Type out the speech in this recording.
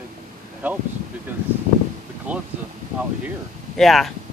It helps because the club's out here. Yeah.